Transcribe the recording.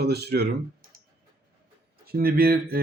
Çalıştırıyorum. Şimdi bir